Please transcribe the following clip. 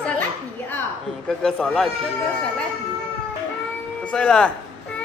耍赖皮啊！嗯，哥哥耍赖皮。哥哥耍赖皮。不睡了。